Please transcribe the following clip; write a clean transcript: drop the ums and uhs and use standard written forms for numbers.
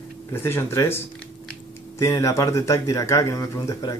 PlayStation 3. Tiene la parte táctil acá, que no me preguntes para